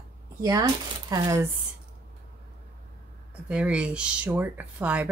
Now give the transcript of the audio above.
Yak has a very short fiber.